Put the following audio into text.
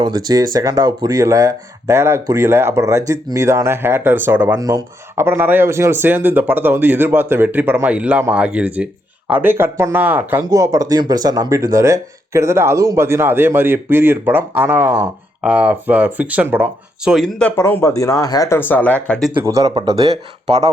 வந்துச்சு. Second half புரியலை, dialogue புரியலை. அப்புறம் ரஜித் மீதான ஹேட்டர்ஸோட வன்மம், அப்புறம் நிறைய விஷயங்கள் சேர்ந்து இந்த படத்தை வந்து எதிர்பார்த்த வெற்றி படமாக இல்லாமல் ஆகிடுச்சு. அப்படியே கட் பண்ணால் கங்குவா படத்தையும் பெருசாக நம்பிட்டு இருந்தார். கிட்டத்தட்ட அதுவும் பார்த்தீங்கன்னா அதே மாதிரி பீரியட் படம், ஆனால் ஃபிக்ஷன் படம். ஸோ இந்த படமும் பார்த்தீங்கன்னா ஹேட்டர்ஸால் கடித்து குதறப்பட்டது படம்.